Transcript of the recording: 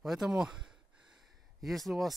Поэтому, если у вас